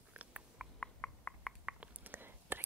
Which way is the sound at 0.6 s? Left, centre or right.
Centre.